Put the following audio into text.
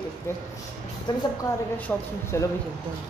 करते हैं। पता नहीं सब कहाँ रह गए शॉप्स में, चलो भी चलते हैं।